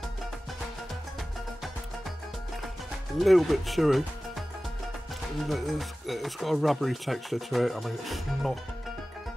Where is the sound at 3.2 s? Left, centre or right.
Centre.